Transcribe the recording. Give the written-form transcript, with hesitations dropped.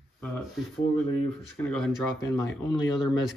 But before we leave, we're just gonna go ahead and drop in my only other Mezco.